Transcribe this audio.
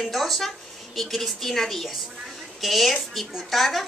Mendoza y Cristina Díaz, que es diputada.